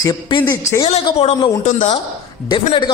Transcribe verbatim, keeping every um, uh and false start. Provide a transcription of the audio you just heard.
చెప్పింది చేయలేకపోవడంలో ఉంటుందా? డెఫినెట్గా.